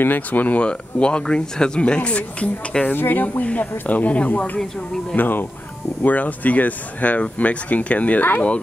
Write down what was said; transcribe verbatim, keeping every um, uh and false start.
Next one, what? Walgreens has Mexican candy. Straight up, we never see that at Walgreens where we live. No. Where else do you guys have Mexican candy at Walgreens?